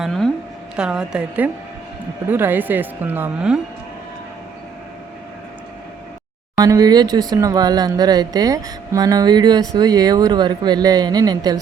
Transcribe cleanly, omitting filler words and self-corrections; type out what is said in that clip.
తర్వాత అయితే ఇప్పుడు రైస్ వేసుకుందాము. మన వీడియో చూస్తున్న వాళ్ళందరూ అయితే మన వీడియోస్ ఏ ఊరు వరకు వెళ్ళాయని నేను.